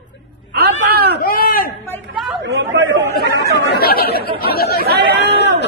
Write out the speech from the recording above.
Apat! Sayaw!